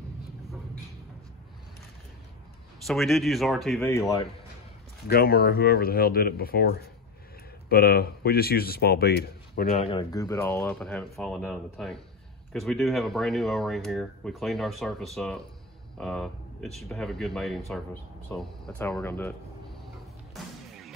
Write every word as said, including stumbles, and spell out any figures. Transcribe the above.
So we did use R T V like Gomer or whoever the hell did it before. But uh, we just used a small bead. We're not gonna goob it all up and have it falling down in the tank. Because we do have a brand new O-ring here. We cleaned our surface up. Uh, it should have a good mating surface. So that's how we're gonna do it.